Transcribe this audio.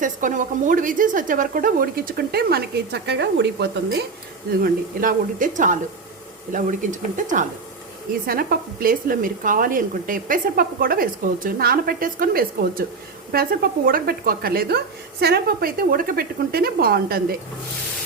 వేసుకొని ఒక 3 విజిల్స్ వచ్చే వరకు కూడా ఉడికించుకుంటే మనకి చక్కగా ఉడికిపోతుంది. ఇదిగోండి, ఇలా ఉడికితే చాలు, ఇలా ఉడికించుకుంటే చాలు. ఈ శనగపప్పు ప్లేస్లో మీరు కావాలి అనుకుంటే పెసరపప్పు కూడా వేసుకోవచ్చు, నానబెట్టేసుకొని వేసుకోవచ్చు. పెసరపప్పు ఉడకబెట్టుకోక్కర్లేదు, శనగపప్పు అయితే ఉడకబెట్టుకుంటేనే బాగుంటుంది.